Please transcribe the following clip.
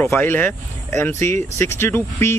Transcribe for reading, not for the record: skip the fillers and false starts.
Profile है MC 62P।